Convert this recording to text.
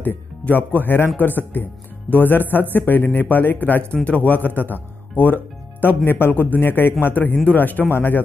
जो आपको हैरान कर सकते हैं। 2007 से पहले नेपाल एक राजतंत्र हुआ करता था और तब नेपाल को दुनिया का एकमात्र हिंदू राष्ट्र माना जाता।